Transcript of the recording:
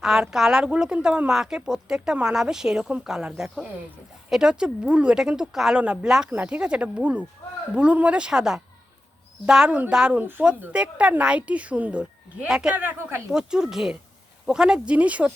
আর কালারগুলো কিন্তু আমার মাকে প্রত্যেকটা মানাবে সেরকম কালার। দেখো, এটা হচ্ছে ব্লু, এটা কিন্তু কালো না, ব্ল্যাক না, ঠিক আছে, এটা ব্লু, ব্লুর মধ্যে সাদা। দারুণ দারুণ, প্রত্যেকটা নাইটি সুন্দর, প্রচুর ঘের। ওখানে জিনিস।